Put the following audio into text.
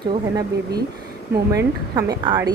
जो है ना बेबी मूवमेंट हमें आ रही।